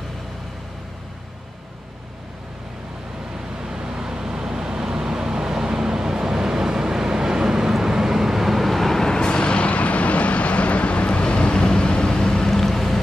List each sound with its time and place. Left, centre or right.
3.6 s vehicle: centre
9.1 s vehicle: left